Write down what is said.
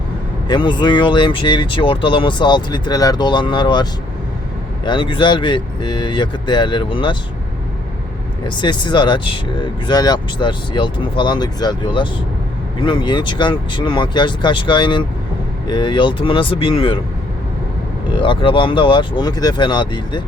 Hem uzun yol hem şehir içi ortalaması 6 litrelerde olanlar var. Yani güzel bir yakıt değerleri bunlar. Sessiz araç. Güzel yapmışlar. Yalıtımı falan da güzel diyorlar. Bilmiyorum, yeni çıkan şimdi makyajlı Qashqai'nin yalıtımı nasıl bilmiyorum. Akrabamda var. Onunki de fena değildi.